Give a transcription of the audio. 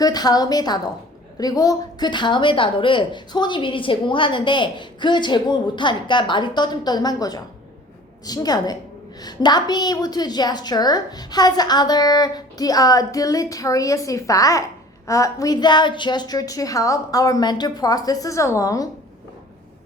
그 다음의 단어 그리고 그 다음의 단어를 손이 미리 제공하는데 그 제공을 못하니까 말이 떠듬떠듬한 거죠. 신기하네. Not being able to gesture has other deleterious effect. Without gesture to help our mental processes along.